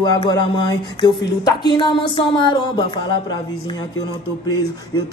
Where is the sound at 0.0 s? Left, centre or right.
Centre.